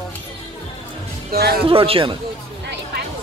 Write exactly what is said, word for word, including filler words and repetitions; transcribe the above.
多少钱呢？